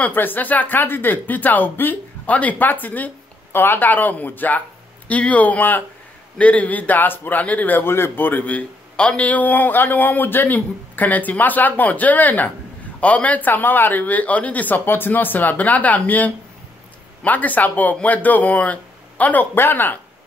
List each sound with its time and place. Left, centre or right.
0.0 s a man's voice: left